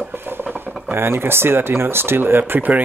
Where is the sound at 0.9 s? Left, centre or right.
Right.